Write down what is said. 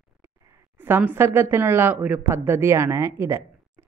സംസർഗത്തിനുള്ള ഒരു പദ്ധതിയാണ് ഇത്.